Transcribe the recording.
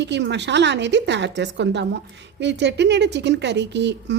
మసాలా అనేది తయారు చేసుకుందాము. ఈ చెట్టినాడు చికెన్ కర్రీకి.